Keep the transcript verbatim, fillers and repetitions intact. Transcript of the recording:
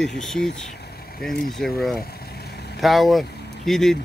Here's your seats. And these are uh, power, heated.